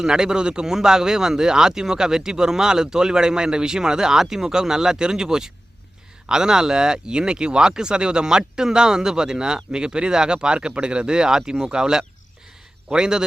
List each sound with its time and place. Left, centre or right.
0.0 s speech: centre